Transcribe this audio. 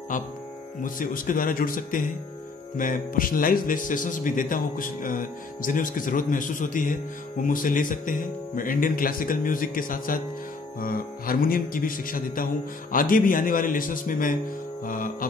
आप मुझसे उसके द्वारा जुड़ सकते हैं। मैं पर्सनलाइज्ड सेशंस भी देता हूँ, कुछ जिन्हें उसकी ज़रूरत महसूस होती है वो मुझसे ले सकते हैं। मैं Indian classical music के साथ साथ हारमोनियम की भी शिक्षा देता हूँ। आगे भी आने वाले लेसन्स में मैं आप।